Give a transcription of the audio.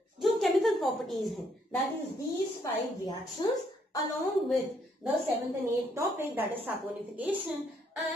जो chemical properties हैं, that is these 5 reactions along with the 7th and 8th topic, that is saponification.